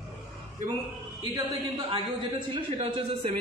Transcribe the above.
এবং এটাতে কিন্তু আগেও যেটা ছিল সেটা হচ্ছে যে সেমি।